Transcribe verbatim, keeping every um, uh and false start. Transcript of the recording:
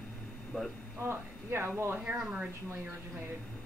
But Well, yeah, well, harem originally originated.